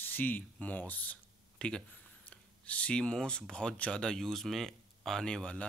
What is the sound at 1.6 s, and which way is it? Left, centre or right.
Speech, centre.